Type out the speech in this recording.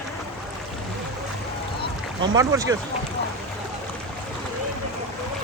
Mamband ورش.